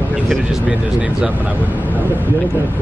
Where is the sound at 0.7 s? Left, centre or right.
Centre.